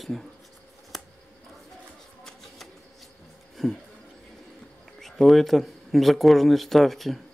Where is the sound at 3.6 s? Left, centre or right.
Centre.